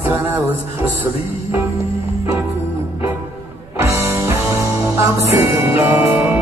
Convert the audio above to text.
When I was asleep. I'm sick of love.